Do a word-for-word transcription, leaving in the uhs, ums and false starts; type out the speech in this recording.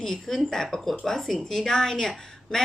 ดีขึ้นแต่ปรากฏว่าสิ่งที่ได้เนี่ยแม่